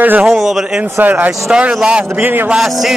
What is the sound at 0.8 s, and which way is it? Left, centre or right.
Speech, right.